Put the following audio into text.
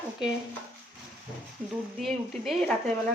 ওকে দুধ দিয়ে রুটি দিয়ে রাতের বেলা।